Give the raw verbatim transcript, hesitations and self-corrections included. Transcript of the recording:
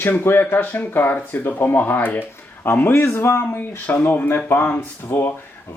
Яка шинкарці допомагає. А ми з вами, шановне панство,